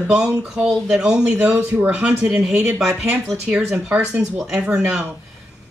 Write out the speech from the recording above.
Bone cold that only those who were hunted and hated by pamphleteers and parsons will ever know.